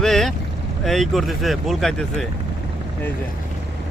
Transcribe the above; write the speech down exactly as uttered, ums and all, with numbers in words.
এই করতেছে, বুলকাইতেছে। এই যে।